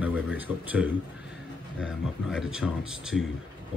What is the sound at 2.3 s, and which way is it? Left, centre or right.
Speech, centre.